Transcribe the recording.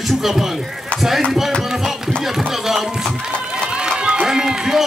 Shuka pale. Sasa hivi pale panafaa kupiga picha za harusi. Yaani.